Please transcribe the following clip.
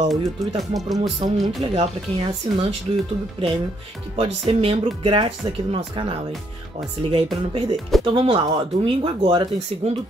O YouTube tá com uma promoção muito legal para quem é assinante do YouTube Premium, que pode ser membro grátis aqui do nosso canal, hein? Ó, se liga aí para não perder. Então vamos lá, ó. Domingo agora tem segundo